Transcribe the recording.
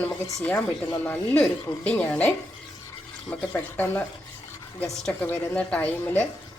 നമുക്ക് ചെയ്യാൻ പറ്റുന്ന നല്ലൊരു പുഡിങ്ങാണ്. നമുക്ക് പെട്ടെന്ന് ഗസ്റ്റൊക്കെ വരുന്ന ടൈമിൽ.